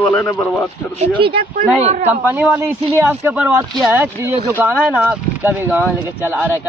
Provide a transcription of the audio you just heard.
वाले ने बर्बाद कर दिया। नहीं, कंपनी वाले इसीलिए आपके बर्बाद किया है कि ये जो गाना है ना, कभी गाँव लेके चल आ रहा है।